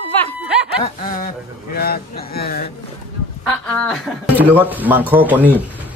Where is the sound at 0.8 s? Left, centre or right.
Left.